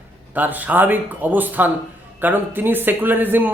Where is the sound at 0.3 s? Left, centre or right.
Right.